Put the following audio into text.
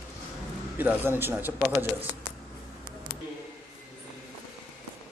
Birazdan içini açıp bakacağız.